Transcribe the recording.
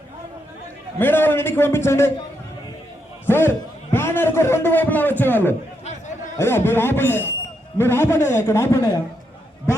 Madam వాళ్ళని ఇంటికి పంపించండి సార్. బ్యానర్ కు రెండు వైపులా వచ్చేవాళ్ళు. అయ్యా, మీరు ఆపండి, మీరు ఆపండి అయ్యా, ఇక్కడ ఆపండి అయ్యా.